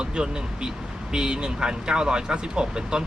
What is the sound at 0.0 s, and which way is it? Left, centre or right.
Speech, centre.